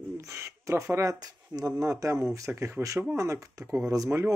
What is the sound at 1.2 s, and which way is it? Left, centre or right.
Speech, right.